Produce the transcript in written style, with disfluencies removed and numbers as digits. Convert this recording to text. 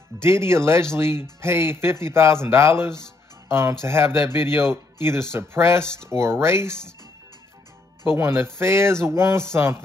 Diddy allegedly paid $50,000 to have that video either suppressed or erased. But when the feds want something,